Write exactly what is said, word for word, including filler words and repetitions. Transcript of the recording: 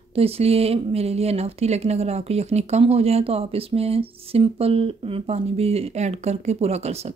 तो इसलिए मेरे लिए इनफ थी। लेकिन अगर आपकी यखनी कम हो जाए तो आप इसमें सिंपल पानी भी ऐड करके पूरा कर सकते।